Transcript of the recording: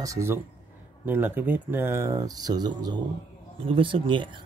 Sử dụng nên là cái vết sử dụng dấu những cái vết xước nhẹ.